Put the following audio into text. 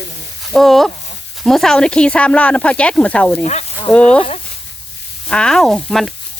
เออ มื้อเช้านี่ขี่สามล้อนะพ่อแจ็ค มื้อเช้านี่ เออ อ้าว มัน